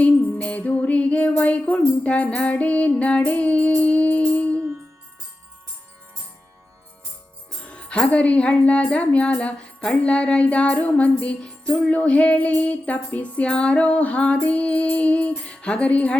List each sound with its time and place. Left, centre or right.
0.0 s music: centre
7.6 s speech: centre